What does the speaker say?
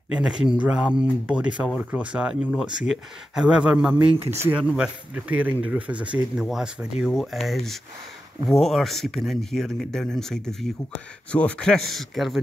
Then I can ram body filler across that and you'll not see it. However, my main concern with repairing the roof, as I said in the last video, is water seeping in here and get down inside the vehicle. So if Chris Girvan